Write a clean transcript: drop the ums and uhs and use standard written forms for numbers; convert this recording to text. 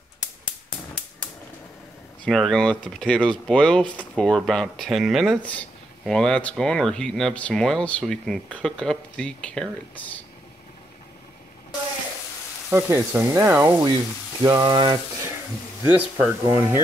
So now we're going to let the potatoes boil for about 10 minutes. While that's going, we're heating up some oil so we can cook up the carrots. Okay, so now we've got this part going here.